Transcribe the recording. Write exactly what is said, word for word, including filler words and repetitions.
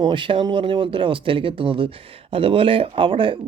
മോശമെന്ന് പറഞ്ഞ പോലത്തെ ഒരു അവസ്ഥയിലേക്ക് എത്തുന്നത്. അതുപോലെ അവിടെ.